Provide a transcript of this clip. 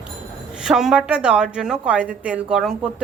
সম্বারটা দেওয়ার জন্য কড়াইতে তেল গরম করতে।